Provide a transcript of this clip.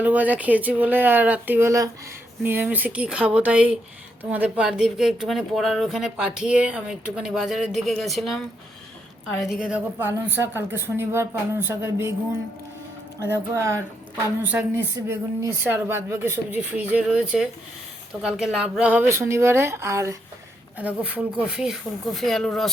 আলু ভাজা খেয়েছি বলে আর রাত্রিবেলা নিরামিষে কী খাবো, তাই তোমাদের পারদীপকে একটুখানি পড়ার ওখানে পাঠিয়ে আমি একটুখানি বাজারের দিকে গেছিলাম। আর এদিকে দেখো পালং শাক, কালকে শনিবার পালং শাকের বেগুন, আর দেখো আর পালং শাক নিয়ে এসছে, বেগুন নিয়ে এসছে, আর বাদ বাকি সবজি ফ্রিজে রয়েছে। তো কালকে লাবড়া হবে শনিবারে। আর দেখো ফুলকপি আলুর রস।